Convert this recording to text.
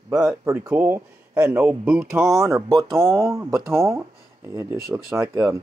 But pretty cool. Had an old bouton or bouton. It just looks like